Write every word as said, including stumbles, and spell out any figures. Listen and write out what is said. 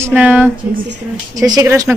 Krishna, Jay Shri Krishna.